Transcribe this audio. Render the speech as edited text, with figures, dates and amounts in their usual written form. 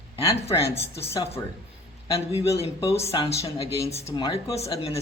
And friends to suffer. And we will impose sanction against Marcos.